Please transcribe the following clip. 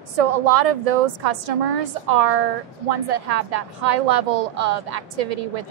So a lot of those customers are ones that have that high level of activity with